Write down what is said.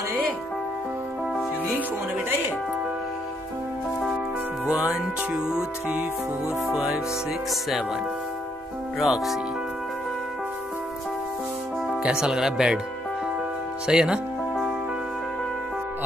कौन है बेटा ये? 1 2 3 4 5 6 7 रॉक्सी। कैसा लग रहा है बेड? सही है ना?